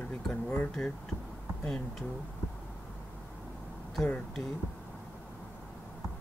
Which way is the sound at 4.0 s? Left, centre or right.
Centre.